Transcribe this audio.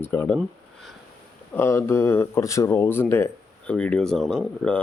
Garden. അത് കുറച്ച് റോസിന്റെ വീഡിയോസാണ്.